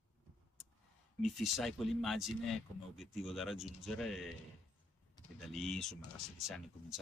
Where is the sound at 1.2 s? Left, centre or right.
Centre.